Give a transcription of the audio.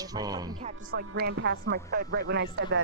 My fucking cat just like ran past my foot right when I said that.